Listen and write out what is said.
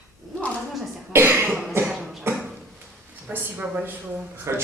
Ну, о возможностях мы вам расскажем уже. Спасибо большое. Хочу.